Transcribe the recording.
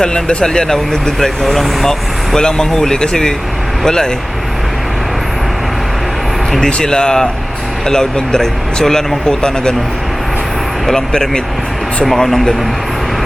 Dasal ng dasal yan habang nagda-drive na walang manghuli kasi wala eh. Hindi sila allowed mag-drive. Kasi wala namang quota na gano'n. Walang permit sa Macau ng gano'n.